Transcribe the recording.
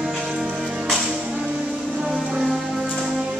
(no speech)